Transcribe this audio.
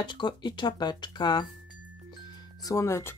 I czapeczka. Słoneczko.